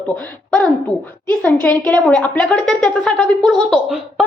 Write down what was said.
परंतु ती संचयन केल्यामुळे आपल्याकडे तर त्याचा साठा विपुल होतो.